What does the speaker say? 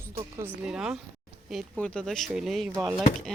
9 lira. Evet, burada da şöyle yuvarlak.